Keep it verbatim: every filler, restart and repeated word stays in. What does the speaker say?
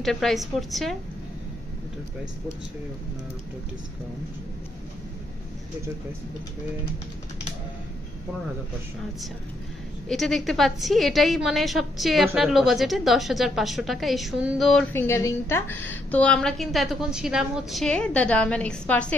এটার প্রাইস পড়ছে? এটার প্রাইস পড়ছে আপনার ডিসকাউন্ট, এটার প্রাইস পড়বে পনেরো হাজার পাঁচশো। আচ্ছা, এটা দেখতে পাচ্ছি, এটাই মানে সবচেয়ে আপনার লো বাজেটে দশ হাজার পাঁচশো টাকা এই সুন্দর ফিঙ্গারিংটা। তো আমরা কিন্তু এতক্ষণ ছিলাম হচ্ছে the diamond এক্সপার্টসে।